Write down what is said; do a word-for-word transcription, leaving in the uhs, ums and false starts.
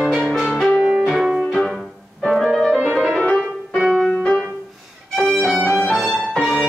(no speech)